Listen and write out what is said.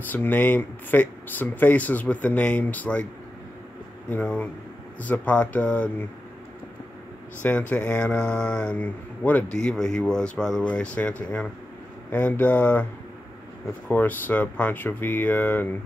Some faces with the names like, you know, Zapata and Santa Anna, and what a diva he was, by the way, Santa Anna. And, of course, Pancho Villa and